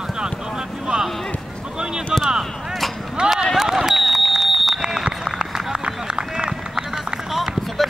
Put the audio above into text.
Tak, dobra piła. Spokojnie, Zola. Super.